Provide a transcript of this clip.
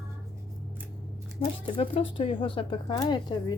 Бачите, ви просто його запихаєте.